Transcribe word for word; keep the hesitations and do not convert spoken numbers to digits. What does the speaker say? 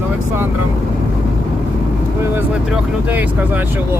Олександром вивезли трьох людей з Казачого.